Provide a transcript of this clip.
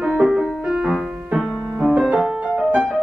(no speech)